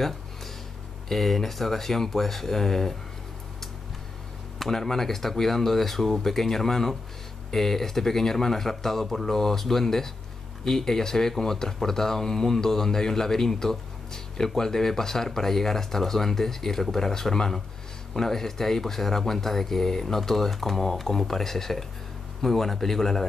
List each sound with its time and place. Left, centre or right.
1.0 s speech: centre
4.6 s speech: centre